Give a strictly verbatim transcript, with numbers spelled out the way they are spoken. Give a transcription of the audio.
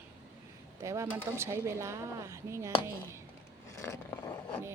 แต่ว่ามันต้องใช้เวลา นี่ไง